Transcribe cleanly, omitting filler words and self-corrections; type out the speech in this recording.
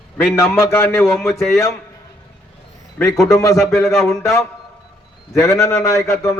మీ నమ్మకాన్ని వమ్ము చేయం, మీ కుటుంబ సభ్యులుగా ఉంటాం. జగనన్న నాయకత్వం.